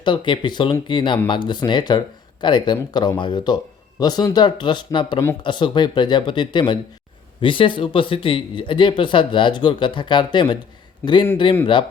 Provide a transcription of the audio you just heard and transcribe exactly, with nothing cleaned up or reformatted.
KP સોલંકીના માર્ગદર્શન હેઠળ કાર્યક્રમ કરવામાં આવ્યો હતો. વસુંધરા ટ્રસ્ટના પ્રમુખ અશોકભાઈ પ્રજાપતિ તેમજ વિશેષ ઉપસ્થિતિ અજય પ્રસાદ રાજગોર કથાકાર તેમજ ગ્રીન ડ્રીમ.